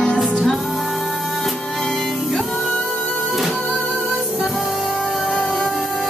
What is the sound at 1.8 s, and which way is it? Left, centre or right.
Music, centre.